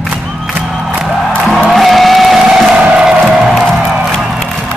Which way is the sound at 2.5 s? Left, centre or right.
Centre.